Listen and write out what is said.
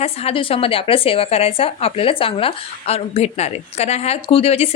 ह्या 6 दिवसामध्ये आपल्याला सेवा करायचा आपल्याला चांगला भेटणार आहे, कारण ह्या कुलदेवाची.